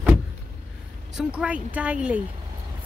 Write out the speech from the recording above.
Some great daily.